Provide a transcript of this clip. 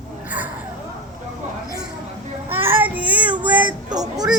아니, 왜 동굴이.